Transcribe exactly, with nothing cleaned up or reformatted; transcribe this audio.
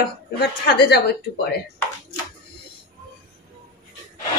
এবার ছাদে যাবো একটু পরে।